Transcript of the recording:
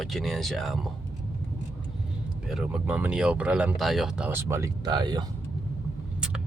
Kotse na yan si Amo. Pero magmamaniobra lang tayo, tapos balik tayo.